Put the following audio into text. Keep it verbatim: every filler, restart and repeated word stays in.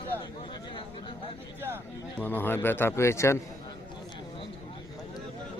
মনে হয় ব্যথা পেয়েছেন।